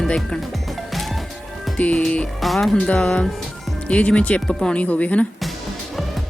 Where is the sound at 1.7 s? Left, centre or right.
Left.